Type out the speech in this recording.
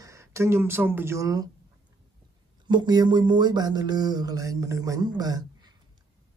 អញ្ចឹងខ្ញុំសូមបញ្យល់មុខងារមួយមួយបាទនៅលើកន្លែងមនុស្សមិញបាទ។